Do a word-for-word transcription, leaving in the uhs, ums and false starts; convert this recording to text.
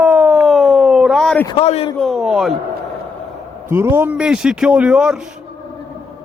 Harika bir gol. Durum beş iki oluyor.